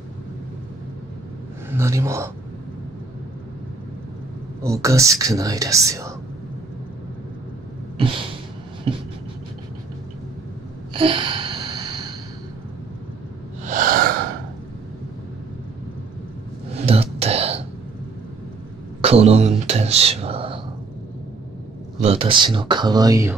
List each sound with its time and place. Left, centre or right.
1.7 s speech: centre
4.6 s speech: centre
8.9 s a sound: centre
10.9 s gasp: centre
13.7 s wheeze: right
16.7 s a sound: right
18.9 s speech: right
22.0 s speech: centre